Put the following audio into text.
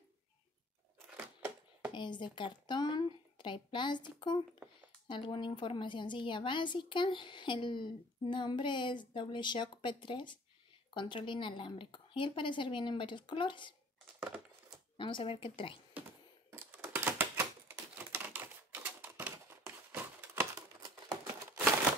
Es de cartón, trae plástico, alguna informacióncilla básica. El nombre es Doble Shock P3, control inalámbrico. Y al parecer viene en varios colores. Vamos a ver qué trae.